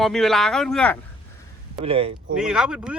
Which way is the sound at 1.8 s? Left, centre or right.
Centre.